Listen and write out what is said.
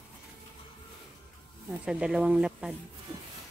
Nasa dalawang lapad.